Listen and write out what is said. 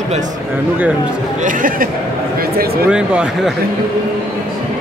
Plads. Ja, nu kan jeg huske det. Problem bare.